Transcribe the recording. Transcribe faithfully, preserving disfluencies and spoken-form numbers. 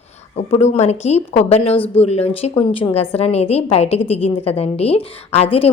ఇప్పుడు మనకి కొబ్బరి నౌజ్ బూరిలోంచి కొంచెం గసర అనేది బయటికి దిగింది కదండి, అది.